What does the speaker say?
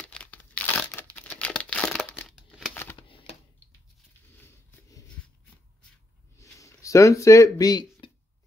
Sunset Beat.